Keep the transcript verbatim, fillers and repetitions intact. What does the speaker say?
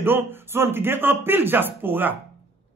Son zòn ki gen anpil dyaspora.